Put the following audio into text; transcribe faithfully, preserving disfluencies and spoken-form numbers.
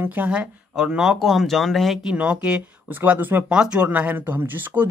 संख्या है और नौ को हम जान रहे हैं कि नौ के उसके बाद उसमें पाँच जोड़ना है ना, तो हम जिसको।